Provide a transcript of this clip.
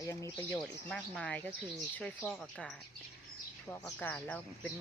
ยังมีประโยชน์อีกมากมายก็คือช่วยฟอกอากาศ ฟอกอากาศแล้วเป็น